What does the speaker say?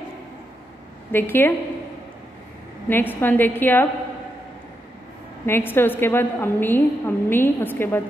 देखिए next one देखिए आप, नेक्स्ट उसके बाद अम्मी अम्मी, उसके बाद।